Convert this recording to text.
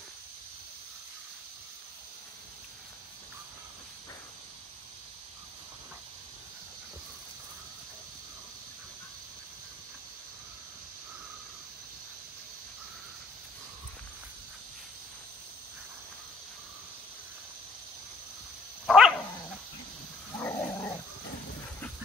(no speech)